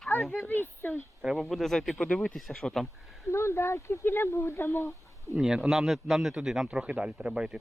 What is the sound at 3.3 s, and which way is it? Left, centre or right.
Speech, left.